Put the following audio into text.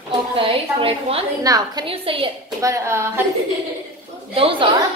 Okay, great one. Now, can you say it? But those are.